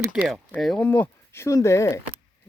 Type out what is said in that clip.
드릴게요. 예, 이건 뭐 쉬운데.